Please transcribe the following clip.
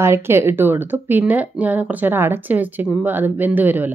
വാഴയ്ക്ക ഇട്ട് കൊടുത്തു. പിന്നെ ഞാൻ കുറച്ച് നേരം അടച്ച് വെച്ച് കഴിയുമ്പോൾ അത് വെന്ത് വരുമല്ലോ.